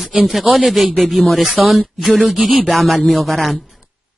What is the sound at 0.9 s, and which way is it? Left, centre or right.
Speech, centre.